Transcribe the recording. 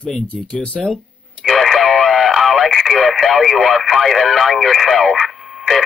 20 QSL. QSL Alex, QSL, you are 5 and 9 yourself.